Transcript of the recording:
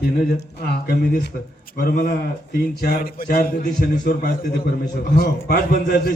3 कमी दिसत. बरं, मला 3 4 4 ते शनेश्वर, 5 ते परमेश्वर. हो. 5 पंचायत.